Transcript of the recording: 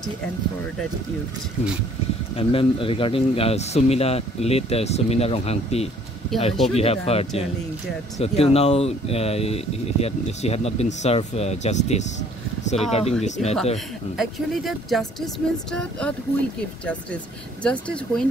And for that youth. And ma'am, regarding Sumila, late Sumila Ronghangpi, yeah, I hope you have heard. Yeah. That, so till now, she had not been served justice. So regarding this matter. Actually, that justice means that who will give justice? Justice when